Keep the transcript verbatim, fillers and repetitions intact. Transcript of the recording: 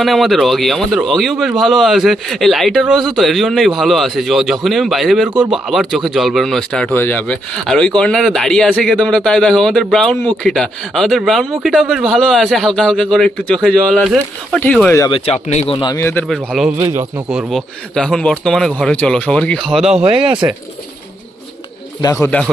মানে আমাদের অগি, আমাদের অগিও বেশ ভালো আছে। এই লাইটার রয়েছে তো এর জন্যই ভালো আছে। যখনই আমি বাইরে বের করবো আবার চোখে জল বেরোনো স্টার্ট হয়ে যাবে। আর ওই কর্নারে দাঁড়িয়ে আছে কে তোমরা তাই দেখো, আমাদের ব্রাউন মুখিটা। আমাদের ব্রাউন মুখিটাও বেশ ভালো আছে, হালকা হালকা করে একটু চোখে জল আছে, ও ঠিক হয়ে যাবে, চাপ নেই কোনো। আমি এদের বেশ ভালোভাবেই যত্ন করবো। তো এখন বর্তমানে ঘরে চলো, সবার কি খাওয়া দাওয়া হয়ে গেছে? দেখো দেখো।